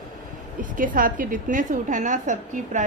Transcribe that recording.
इसके साथ के जितने सूट हैं ना सबकी प्राइस।